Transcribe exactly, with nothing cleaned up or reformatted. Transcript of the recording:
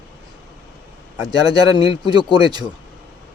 আর যারা যারা নীল পুজো করেছো।